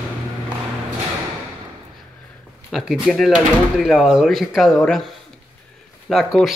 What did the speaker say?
Aquí tiene la laundry, lavadora y secadora. La cocina.